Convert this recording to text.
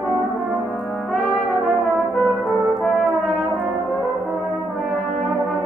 (no speech)